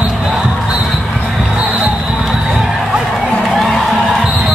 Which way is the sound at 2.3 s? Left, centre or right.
Centre.